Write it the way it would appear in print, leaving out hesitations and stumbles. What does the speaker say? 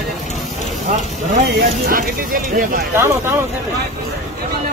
તાણો.